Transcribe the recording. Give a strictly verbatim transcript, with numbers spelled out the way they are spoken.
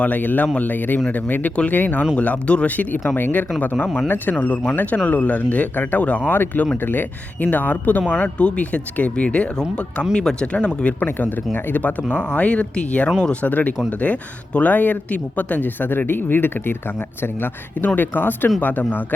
எல்லாம் வல்ல இறைவனிடம் வேண்டிக் கொள்கிறேன். நான் உங்கள் அப்துல் ரஷீத். இப்போ நம்ம எங்கே இருக்குன்னு பார்த்தோம்னா மண்ணச்சநல்லூர். மண்ணச்சநல்லூர்லேருந்து கரெக்டாக ஒரு ஆறு கிலோமீட்டர்லேயே இந்த அற்புதமான டூ பிஹெச்கே வீடு ரொம்ப கம்மி பட்ஜெட்டில் நமக்கு விற்பனைக்கு வந்திருக்குங்க. இது பார்த்தோம்னா ஆயிரத்தி இரநூறு சதுரடி கொண்டது. தொள்ளாயிரத்தி முப்பத்தஞ்சு சதுரடி வீடு கட்டியிருக்காங்க. சரிங்களா? இதனுடைய காஸ்ட்டுன்னு பார்த்தோம்னாக்க.